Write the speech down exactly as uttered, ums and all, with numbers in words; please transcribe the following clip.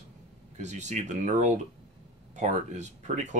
because you see the knurled part is pretty close.